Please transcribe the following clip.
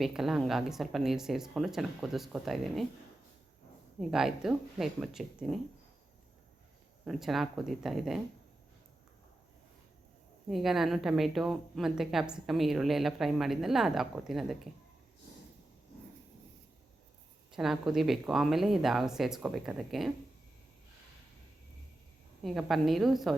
ಬೇಕಲ್ಲ, ಹಂಗಾಗಿ ಸ್ವಲ್ಪ ನೀರು ಸೇರಿಸ್ಕೊಂಡು ಚೆನ್ನಾಗಿ ಕುದಿಸ್ಕೊತಾ ಇದ್ದೀನಿ. ಈಗ ಆಯಿತು, ಪ್ಲೇಟ್ ಮುಚ್ಚಿಡ್ತೀನಿ. ಚೆನ್ನಾಗಿ ಕುದೀತಾ ಇದೆ. ಈಗ ನಾನು ಟೊಮೆಟೊ ಮತ್ತು ಕ್ಯಾಪ್ಸಿಕಮ್, ಈರುಳ್ಳಿ ಎಲ್ಲ ಫ್ರೈ ಮಾಡಿದ್ನೆಲ್ಲ, ಅದು ಹಾಕ್ಕೋತೀನಿ ಅದಕ್ಕೆ. ಚೆನ್ನಾಗಿ ಕುದಿಬೇಕು, ಆಮೇಲೆ ಇದು ಸೇರಿಸ್ಕೋಬೇಕು ಅದಕ್ಕೆ. ಈಗ ಪನ್ನೀರು.